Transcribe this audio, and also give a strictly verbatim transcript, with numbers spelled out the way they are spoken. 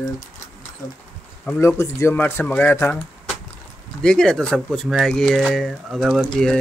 हम लोग कुछ जियो मार्ट से मंगाया था, देख रहे थे सब कुछ, मैगी है, अगरबत्ती है।